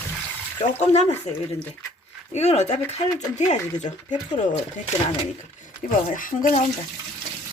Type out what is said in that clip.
조금 남았어요, 이런데. 이건 어차피 칼을 좀 대야지, 그죠? 100% 되진 않으니까. 이거 한 거 나온다.